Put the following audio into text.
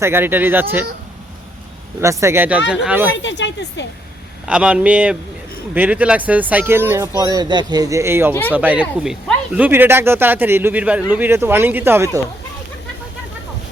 গাড়ি টাড়ি যাচ্ছে, রাস্তায় গাড়িটা যাচ্ছে। আমার মেয়ে বেরোতে লাগছে সাইকেল নিয়ে, পরে দেখে যে এই অবস্থা, বাইরে কুমির। লুবিরে ডাক দাও তাড়াতাড়ি, লুবিরে তো ওয়ার্নিং দিতে হবে তো।